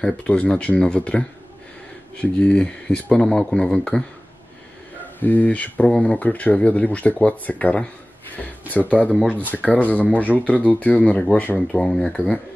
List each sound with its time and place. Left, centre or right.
0.0 s speech: centre
5.2 s speech: left
9.1 s speech: centre
9.4 s speech: left
10.3 s speech: centre
10.7 s speech: left
11.7 s speech: centre